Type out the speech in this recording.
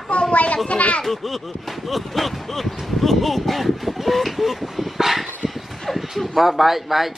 ពោវៃឡើងច្រើន មកបែកបែក។